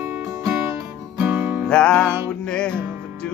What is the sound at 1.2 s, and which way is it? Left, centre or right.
Music, right.